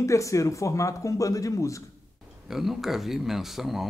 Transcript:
Um terceiro formato com banda de música. Eu nunca vi menção a.